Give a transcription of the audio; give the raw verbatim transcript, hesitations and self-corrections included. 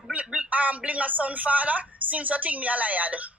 Bl- bl- um, Blinga son father, since you think me a liar.